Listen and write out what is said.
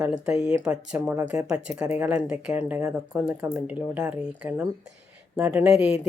തൈ, പച്ചമുളക്, പച്ചക്കറികൾ എന്തൊക്കെയുണ്ടെങ്കിൽ അതൊക്കെ ഒന്ന് കമൻറ്റിലൂടെ അറിയിക്കണം. നടണ രീതി.